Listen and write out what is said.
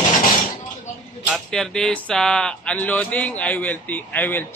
After this unloading, I will.